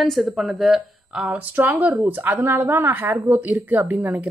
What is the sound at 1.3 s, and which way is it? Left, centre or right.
Speech, right.